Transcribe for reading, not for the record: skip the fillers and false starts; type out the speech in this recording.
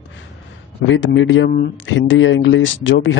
With medium Hindi या English जो भी।